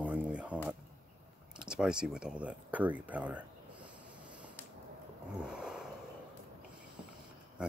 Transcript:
Hot, spicy with all that curry powder. Ooh.